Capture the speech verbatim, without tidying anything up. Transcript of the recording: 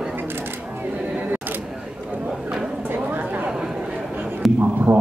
มีความพร้อม